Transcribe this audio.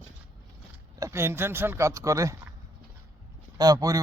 একটা ইন্টেনশন কাজ করে। হ্যাঁ, পরিবার।